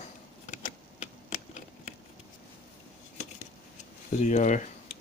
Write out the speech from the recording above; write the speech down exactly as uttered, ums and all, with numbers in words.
Video.